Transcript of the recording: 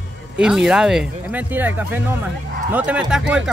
Y mira, ve. Es mentira, el café no, man. No te metas con el café.